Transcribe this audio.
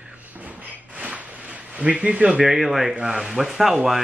It makes me feel very like, what's that one?